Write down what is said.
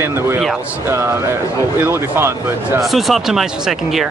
The wheels. Yeah. It'll be fun, but so it's optimized for second gear.